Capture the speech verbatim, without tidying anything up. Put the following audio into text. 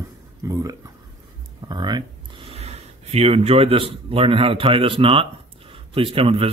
Move it. All right. If you enjoyed this, learning how to tie this knot, please come and visit.